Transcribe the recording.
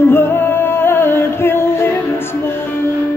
World will live as one.